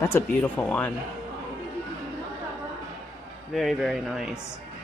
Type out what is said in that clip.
That's a beautiful one. Very, very nice.